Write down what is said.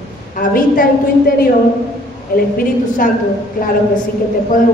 Habita en tu interior el Espíritu Santo, claro que sí, que te puede.